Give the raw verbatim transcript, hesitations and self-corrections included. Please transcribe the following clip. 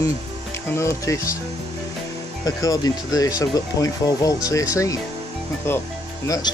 I noticed, according to this, I've got point four volts A C. I thought, well, that's